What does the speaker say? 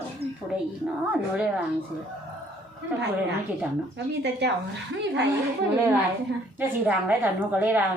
ผู้ใดอีกเนาะหนูเลยวาจั่งซี้ แต่ผู้ใดไม่จิตดังเนาะ ก็มีแต่เจ้ามีไผ หนูเลยว่าจะสีดังได้แต่หนูก็เลยว่า